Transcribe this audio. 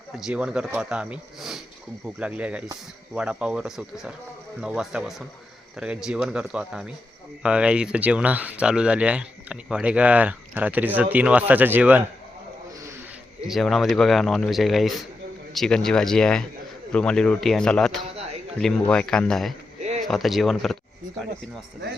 जेवण करतो आता आम्ही. खूप भूक लागली आहे गाईस. वडापावरच होतो सर 9 वाजतापासून. तर काही जेवण करतो आता आम्ही. बघा गाईस, इथं जेवण चालू झाले आहे आणि वाडेकर रात्रीचं 3 वाजताचं जेवण. जेवणामध्ये बघा नॉनव्हेज आहे गाईस, चिकनची भाजी आहे, रुमाली रोटी आणि सलाद, लिंबू आहे, कांदा आहे. सो आता जेवण करतो. 3:30 वाजता.